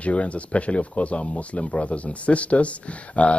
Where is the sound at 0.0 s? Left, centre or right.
Left.